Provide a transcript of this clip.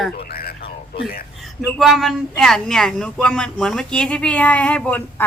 ตัวไหนแล้วเข้าตัวเนี้ย หนูกลัวมันเนี่ยหนูกลัวมันเหมือนเมื่อกี้ที่พี่ให้บน